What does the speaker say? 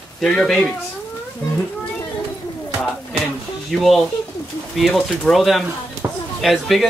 They're your babies. And you will be able to grow them as big